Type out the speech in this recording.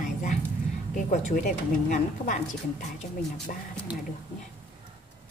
Ra. Cái quả chuối này của mình ngắn, các bạn chỉ cần thái cho mình là 3 thôi là được nhé.